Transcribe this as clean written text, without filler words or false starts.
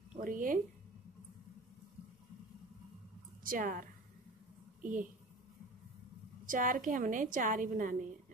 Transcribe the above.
और ये 4, ये 4 के हमने 4 ही बनाने हैं।